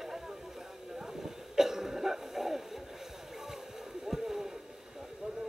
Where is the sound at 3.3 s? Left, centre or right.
Centre.